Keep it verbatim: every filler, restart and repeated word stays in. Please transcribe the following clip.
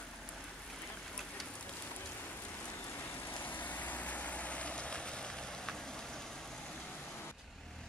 (no speech)